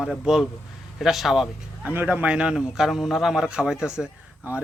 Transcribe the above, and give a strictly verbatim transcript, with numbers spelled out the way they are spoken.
বলবো, এটা স্বাভাবিক। আমি ওটা মাইনা নেবো, কারণ ওনারা আমার খাওয়াইতেছে, আমার।